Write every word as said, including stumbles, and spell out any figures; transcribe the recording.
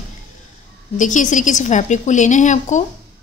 देखिए इस तरीके से फैब्रिक को लेना है आपको।